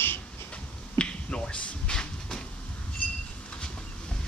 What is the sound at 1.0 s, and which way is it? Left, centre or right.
Finger snapping, left.